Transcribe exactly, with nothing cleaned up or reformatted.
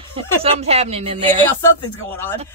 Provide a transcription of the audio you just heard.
Something's happening in there. Yeah, something's going on.